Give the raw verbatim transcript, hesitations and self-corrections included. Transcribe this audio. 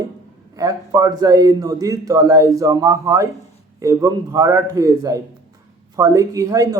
এক পর্যায়ে নদীর তলায় জমা হয় এবং ভরাট হয়ে যায়। ফলে কি হয়?